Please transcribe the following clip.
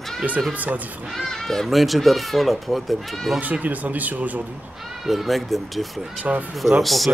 Et ce peuple sera différent. The anointing that fall upon them today L'onction qui est descendue sur aujourd'hui will make them different. Ça For your sake.